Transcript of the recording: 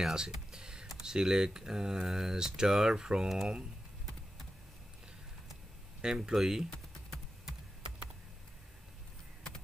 আসে। Select star from employee.